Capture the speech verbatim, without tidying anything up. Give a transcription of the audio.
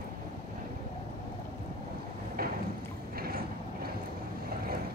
(no speech)